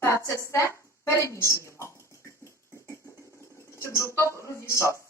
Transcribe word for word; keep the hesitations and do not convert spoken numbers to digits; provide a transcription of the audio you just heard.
Та це все перемішуємо, щоб жовток розійшовся.